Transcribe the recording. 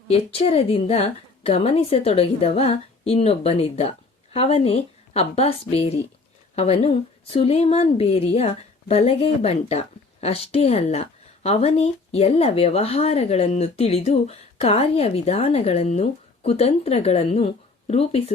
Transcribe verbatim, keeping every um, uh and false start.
ಎಚ್ಚರದಿಂದ ಗಮನಿಸತೊಡಗಿದವ ಇನ್ನೊಬ್ಬನಿದ್ದ. ಅವನೇ ಅಬ್ಬಾಸ್ ಬೇರಿ. ಅವನು ಸುಲೇಮಾನ್ ಬೇರಿಯ ಬಲಗೈ ಬಂಟ. ಅಷ್ಟೇ ಅಲ್ಲ, ಅವನೇ ಎಲ್ಲ ವ್ಯವಹಾರಗಳನ್ನು ತಿಳಿದು ಕಾರ್ಯವಿಧಾನಗಳನ್ನು, ಕುತಂತ್ರಗಳನ್ನು ರೂಪಿಸು.